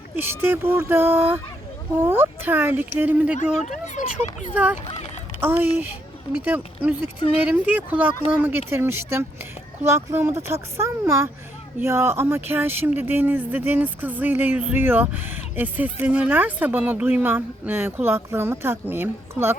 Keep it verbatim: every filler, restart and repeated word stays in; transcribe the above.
İşte burada. Hop, terliklerimi de gördünüz mü? Çok güzel. Ay, bir de müzik dinlerim diye kulaklığımı getirmiştim. Kulaklığımı da taksam mı? Ya ama Ken şimdi denizde deniz kızıyla yüzüyor. E, seslenirlerse bana duymam. E, kulaklığımı takmayayım. Kulak